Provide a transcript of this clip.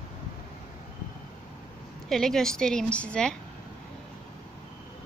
Şöyle göstereyim size.